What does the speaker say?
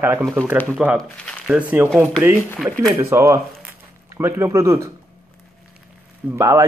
Caraca, meu cabelo cresce muito rápido. Mas assim, eu comprei. Como é que vem, pessoal? Ó. Como é que vem o produto? Bala.